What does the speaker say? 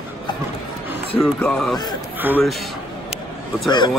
Too foolish.